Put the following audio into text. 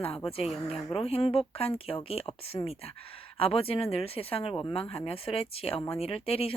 아버지의 영향으로 행복한 기억이 없습니다. 아버지는 늘 세상을 원망하며 술에 취해 어머니를 때리셨습니다.